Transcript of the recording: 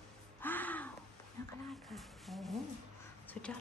ว้าว ปู่นาคราชค่ะ โอ้โห สุดยอด